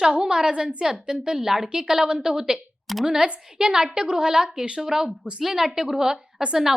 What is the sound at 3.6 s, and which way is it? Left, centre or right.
A woman's voice, right.